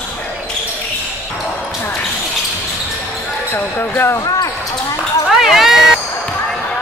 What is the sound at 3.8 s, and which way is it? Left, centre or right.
Speech, left.